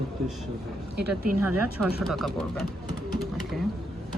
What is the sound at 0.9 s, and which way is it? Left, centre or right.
Speech, right.